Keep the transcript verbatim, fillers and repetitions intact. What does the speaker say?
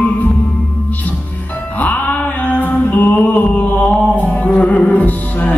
I am no longer the same.